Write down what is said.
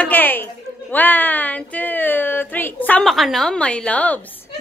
Okay. 1, 2, 3. Sama ka na, my loves.